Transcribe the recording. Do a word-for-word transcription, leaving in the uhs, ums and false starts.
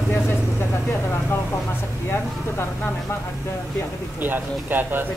Yang saya sebutkan tadi adalah nol, sekian itu karena memang ada pihak ketiga. Pihak ketiga.